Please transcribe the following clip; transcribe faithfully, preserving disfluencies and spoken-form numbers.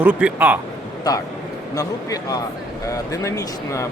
Групі А. Так, на групі А е, динамічна.